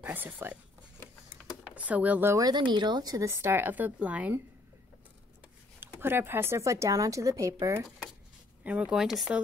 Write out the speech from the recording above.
Presser foot. So we'll lower the needle to the start of the line, put our presser foot down onto the paper, and we're going to slowly